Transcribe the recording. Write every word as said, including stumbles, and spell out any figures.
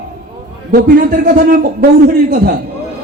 গোপীনাথের কথা না গৌরহরির কথা?